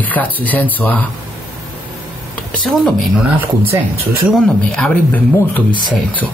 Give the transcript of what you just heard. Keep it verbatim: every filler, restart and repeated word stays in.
Che cazzo di senso ha? Secondo me non ha alcun senso. Secondo me avrebbe molto più senso.